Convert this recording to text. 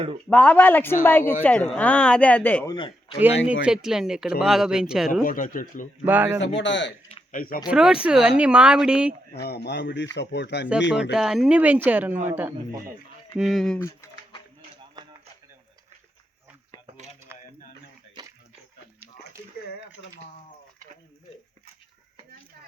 బాబా లక్ష్మీబాయికి ఇచ్చాడు. అదే అదే. ఇవన్నీ చెట్లు అండి ఇక్కడ బాగా పెంచారు. సపోటా చెట్లు. బాగా అవి సపోటా. ఫ్రూట్స్ అన్ని, మామిడి, మామిడి, సపోటా అన్ని. సపోటా అన్ని పెంచారు అనమాట.